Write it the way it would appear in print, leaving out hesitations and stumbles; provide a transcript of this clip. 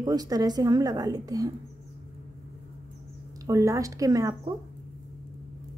को इस तरह से हम लगा लेते हैं और लास्ट के मैं आपको।